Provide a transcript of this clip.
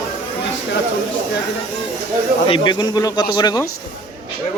30 টাকা, 40 টাকা কিলো। এই বেগুনগুলো কত করে গো?